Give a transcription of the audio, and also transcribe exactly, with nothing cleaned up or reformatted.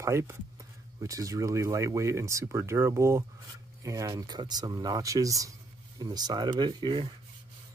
pipe, which is really lightweight and super durable, and cut some notches in the side of it here.